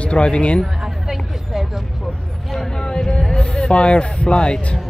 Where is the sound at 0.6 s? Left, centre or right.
Centre.